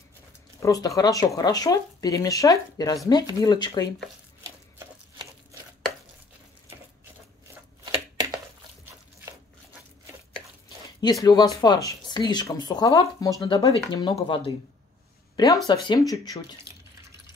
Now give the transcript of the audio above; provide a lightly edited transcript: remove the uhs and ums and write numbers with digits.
Просто хорошо-хорошо перемешать и размять вилочкой. Если у вас фарш слишком суховат, можно добавить немного воды. Прям совсем чуть-чуть.